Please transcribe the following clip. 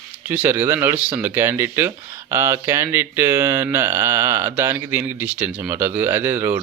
చూశారు కదా నడుస్తుంది క్యాండిడేట్. ఆ క్యాండిడేట్ దానికి దీనికి డిస్టెన్స్ అన్నమాట. అదే రోడ్.